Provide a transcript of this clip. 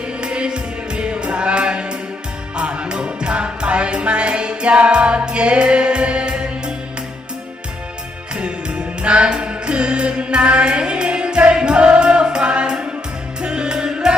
ศิวิไล อาจหลงทางไปไม่ยากเย็น คืนนั้นคืนไหน ใจเพ้อฝัน คืน